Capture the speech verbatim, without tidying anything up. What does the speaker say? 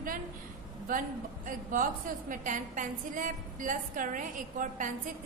One एक box है, उसमें टेन पेंसिल है, प्लस कर रहे हैं एक और पेंसिल।